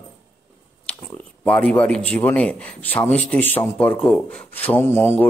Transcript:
পারিবারিক জীবনে স্বামী স্ত্রীর সম্পর্ক সোম মঙ্গল।